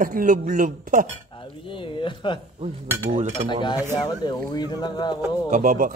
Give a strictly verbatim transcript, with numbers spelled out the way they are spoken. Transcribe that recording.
Lublob pa. Sabi niya eh. Uy, nagulat naman. Tagay ako din. Uwi na lang ako. Kababa.